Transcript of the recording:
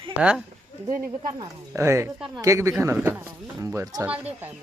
हा? दोन्ही बी करणार आहे. होय, केक बी खाणार का? बरं, चालेल. तुम्हाला देऊ काय?